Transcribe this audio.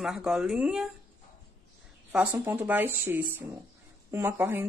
Argolinha, faço um ponto baixíssimo, uma corrente.